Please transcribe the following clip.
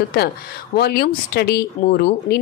Volume study 3.